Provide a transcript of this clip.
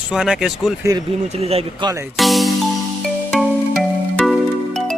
सुहाना के स्कूल, फिर बीमू चली जाएगी कॉलेज।